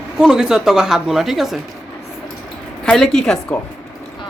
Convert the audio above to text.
কোনো কিছু আর তোকে হাত না, ঠিক আছে? খাইলে কি খাস ক?